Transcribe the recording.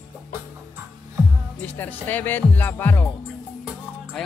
Mr. Steven Labaro.